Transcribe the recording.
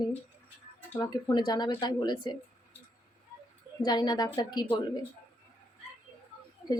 আমাকে ফোনে জানাবে তাই বলেছে। জানি না ডাক্তার কি বলবে।